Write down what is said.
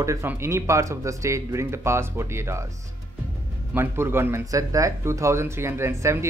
From any parts of the state during the past 48 hours. Manipur government said that 2,370